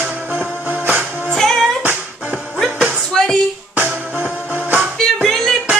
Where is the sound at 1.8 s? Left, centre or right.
Right.